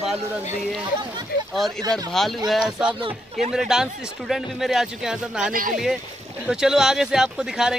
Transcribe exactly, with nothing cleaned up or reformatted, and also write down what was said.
बालू रख दिए और इधर भालू है, सब लोग। ये मेरे डांस स्टूडेंट भी मेरे आ चुके हैं सब नहाने के लिए। तो चलो आगे से आपको दिखा रहे हैं।